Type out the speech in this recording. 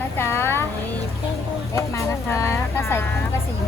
นะจ๊ะ นี่กุ้งกุ้ง แวะมานะคะ ถ้าใส่กุ้งก็4